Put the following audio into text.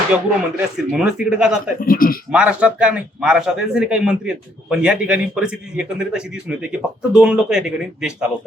किंवा गृहमंत्री असतील म्हणूनच तिकडे का जात आहेत? महाराष्ट्रात का नाही? महाराष्ट्रात जरी काही मंत्री आहेत, पण या ठिकाणी परिस्थिती एकंदरीत अशी दिसून येते की फक्त दोन लोक या ठिकाणी देश चालवतात.